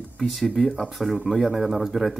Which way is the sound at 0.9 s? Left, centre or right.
Centre.